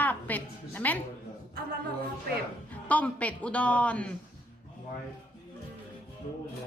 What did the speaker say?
าบเป็ดนะแม่น อันนั้นน่ะลาบเป็ด ต้มเป็ดอุดร